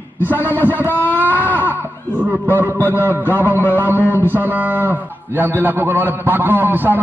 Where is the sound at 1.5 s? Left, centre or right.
Right.